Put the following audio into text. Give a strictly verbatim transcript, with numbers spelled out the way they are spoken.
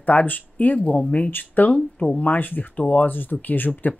Igualmente tanto ou mais virtuosos do que Júpiter.